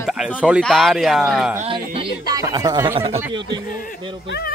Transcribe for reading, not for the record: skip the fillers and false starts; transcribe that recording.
Solitaria. Sí. Yo tengo, pero pues.